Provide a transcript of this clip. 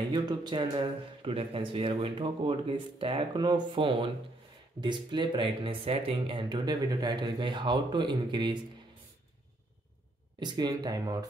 YouTube channel. Today friends, we are going to talk about guys Tecno phone display brightness setting, and today video title guys, how to increase screen timeout.